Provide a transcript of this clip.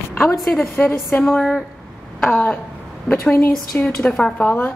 I would say the fit is similar between these two to the Farfalla.